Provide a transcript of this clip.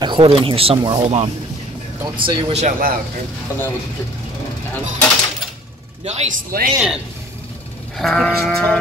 A quarter in here somewhere. Hold on. Don't say your wish out loud. Nice land.